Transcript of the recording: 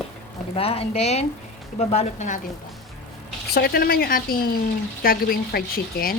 O, diba? And then, ibabalot na natin to. So, ito naman yung ating gagawing fried chicken.